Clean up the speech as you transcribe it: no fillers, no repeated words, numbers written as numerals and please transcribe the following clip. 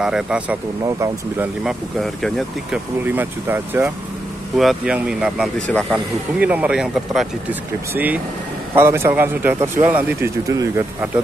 Areta 10 tahun 95, buka harganya 35 juta aja. Buat yang minat nanti silahkan hubungi nomor yang tertera di deskripsi. Kalau misalkan sudah terjual nanti di judul juga ada.